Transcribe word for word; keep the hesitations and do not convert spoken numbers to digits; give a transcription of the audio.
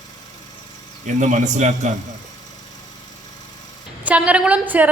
എന്ന് മനസ്സിലാക്കാൻ. ചങ്ങരംകുളം.